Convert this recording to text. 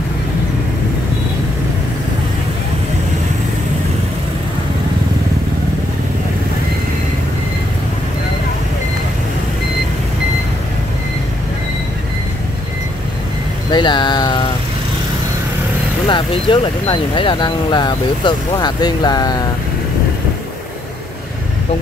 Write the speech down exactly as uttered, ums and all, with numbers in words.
Đây là chúng ta phía trước là chúng ta nhìn thấy là đang là biểu tượng của Hà Tiên là.